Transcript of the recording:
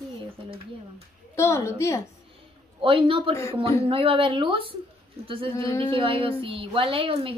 Sí, ellos se los llevan. ¿Todos los días? Hoy no, porque como no iba a haber luz, entonces yo les dije a ellos, si igual ellos me